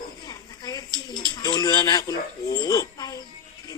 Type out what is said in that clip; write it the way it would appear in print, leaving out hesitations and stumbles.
แถมนะคะ FC นะคะ ดูเนื้อนะฮะคุณโอ้โห ไป